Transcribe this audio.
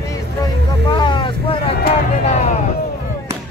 Ministro incapaz, fuera Cárdenas.